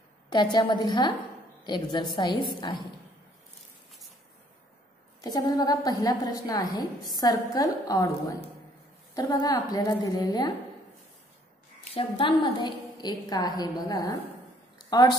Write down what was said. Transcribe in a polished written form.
त्याच्यामधील हा एक्झरसाइज आहे. त्याच्यामध्ये बघा, पहिला प्रश्न आहे circle odd one. तर बघा, आपल्याला दिलेल्या शब्दांमध्ये एक आहे बघा ऑड.